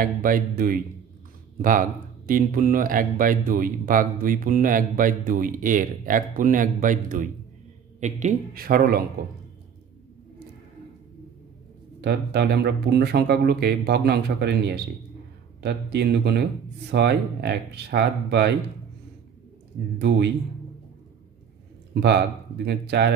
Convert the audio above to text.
1/2 ভাগ 3.1/2 ভাগ 2.1/2 এর 1.1/2 একটি সরল অঙ্ক। তাহলে আমরা পূর্ণ সংখ্যাগুলোকে ভগ্নাংশ আকারে নিয়ে আসি। তার 3 দুগুণে 6 1 7/2 ভাগ 2 4।